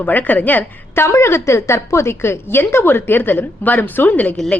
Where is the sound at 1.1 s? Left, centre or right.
Left.